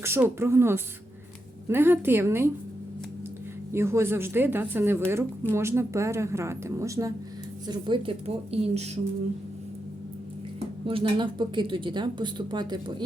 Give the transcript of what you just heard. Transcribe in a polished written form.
Якщо прогноз негативний, його завжди, да, це не вирок, можна переграти, можна зробити по-іншому. Можна навпаки тоді, да, поступати по-іншому.